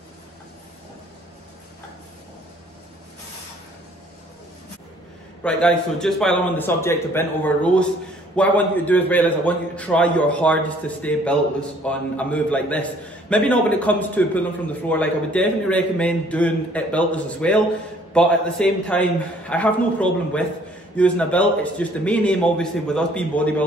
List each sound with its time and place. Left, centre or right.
5.4 s a man's voice: centre